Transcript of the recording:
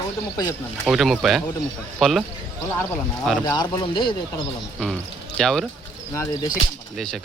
1.30 చెప్తున్నాను. 1.30. 1.30. పళ్ళు? పళ్ళు ఆరు పళ్ళు అన్న. అది ఆరు పళ్ళు ఉంది, ఇది కడపళ్ళు అన్న. ఎవరు? నాది దేశ. దేశ.